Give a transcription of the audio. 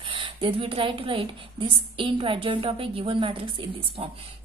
Then we try to write this A into adjoint of A given matrix in this form.